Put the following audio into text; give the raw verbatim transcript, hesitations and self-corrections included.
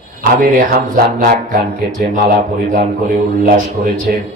আমিরে হামজার নাক কান কেটে মালা পরিধান করে উল্লাস করেছে।